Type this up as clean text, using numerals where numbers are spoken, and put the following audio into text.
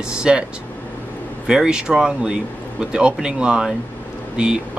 Set very strongly with the opening line, the